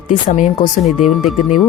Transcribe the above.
సమయం కోసం నీ దేవుని దగ్గర నీవు.